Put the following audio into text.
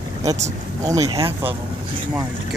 That's only half of them. My